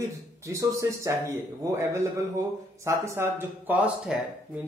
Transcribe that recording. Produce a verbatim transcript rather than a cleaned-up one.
Resources चाहिए वो available हो, साथ ही साथ जो कॉस्ट है, मीन।